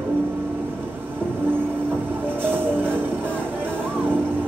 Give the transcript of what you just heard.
(no speech)